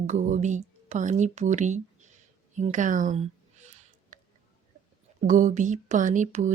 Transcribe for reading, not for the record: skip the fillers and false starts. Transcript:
గోబీ, పానీపూరి, ఇంకా గోబీ, పానీపూరి.